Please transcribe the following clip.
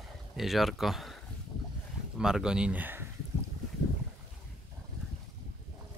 Jeziorko w Margoninie.